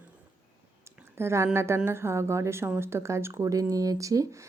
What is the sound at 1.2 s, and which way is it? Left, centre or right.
A woman's voice, right.